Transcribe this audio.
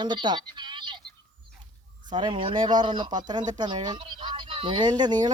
പത്തനംതിട്ട സാറേ, 3/1 പത്തനംതിട്ട. നിഴലിന്റെ നീളം.